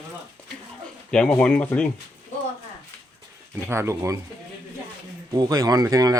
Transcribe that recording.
แจงมาหนมาสลิง บ่ค่ะ เป็นผ้าลูกหน ปูเคยหอนเท่านั้นแล้ว